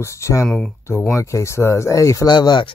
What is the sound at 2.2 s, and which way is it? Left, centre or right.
Speech, left.